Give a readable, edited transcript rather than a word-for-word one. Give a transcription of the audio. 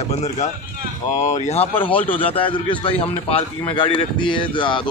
बंदरगाह। और यहाँ पर हॉल्ट हो जाता है दुर्गेश भाई। हमने पार्किंग में गाड़ी रख दी है।